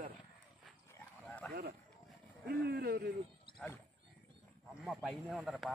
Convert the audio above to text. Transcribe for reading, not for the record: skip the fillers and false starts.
అమ్మ పైనే ఉండరు.